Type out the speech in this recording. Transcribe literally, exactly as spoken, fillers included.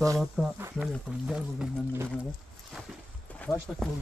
Hatta şöyle yapalım. Gel buradan benimle beraber. Kaç dakika oldu?